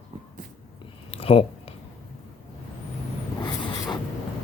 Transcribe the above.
6